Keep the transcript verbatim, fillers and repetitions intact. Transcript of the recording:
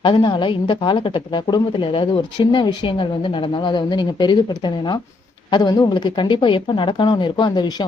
அதனால இந்த காலகட்டத்தில் குடும்பத்தில் ஏதாவது ஒரு சின்ன விஷயங்கள் வந்து நடந்தாலும் அதை வந்து நீங்கள் பெரிதுபடுத்த வேணாம். அது வந்து உங்களுக்கு கண்டிப்பாக எப்போ நடக்கணும்னு இருக்கோ அந்த விஷயம்.